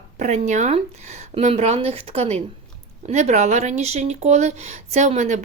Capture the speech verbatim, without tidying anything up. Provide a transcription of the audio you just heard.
Прання мембранних тканин. Не брала раніше ніколи. Це у мене.